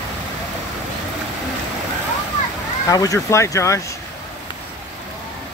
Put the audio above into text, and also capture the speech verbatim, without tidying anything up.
How was your flight, Josh?